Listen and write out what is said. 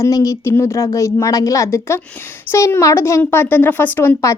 ಚಂದಂಗಿ ತಿನ್ನೋದ್ರಾಗ ಇದು ಮಾಡಂಗಿಲ್ಲ ಅದಕ್ಕೆ. ಸೊ ಇನ್ನು ಮಾಡೋದು ಹೆಂಗಪ್ಪ ಅಂತಂದ್ರೆ, ಫಸ್ಟ್ ಒಂದು.